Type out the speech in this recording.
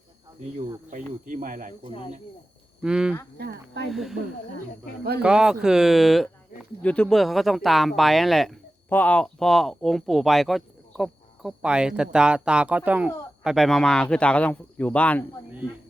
นี่อยู่ไปอยู่ที่ใหม่หลายคนแล้วเนี่ย อืม จ้ะไปบุกเบิกค่ะ ก็คือยูทูบเบอร์เขาก็ต้องตามไปนั่นแหละพอองค์ปู่ไปก็ไปแต่ตาก็ต้องไปไปมามาคือตาก็ต้องอยู่บ้าน นี่